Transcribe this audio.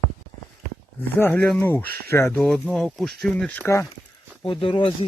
Заглянув ще до одного кущівничка по дорозі.